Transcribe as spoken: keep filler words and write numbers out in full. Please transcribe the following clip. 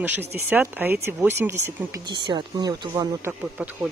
На шестьдесят, а эти восемьдесят на пятьдесят. Мне вот в ванну такой подходит.